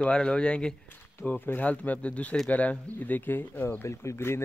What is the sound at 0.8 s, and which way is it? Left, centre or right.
A man's voice, left.